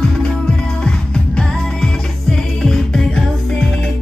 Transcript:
말해줘, say it back, oh say it.